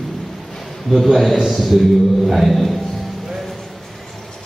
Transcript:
Ne doit être supérieur à un autre.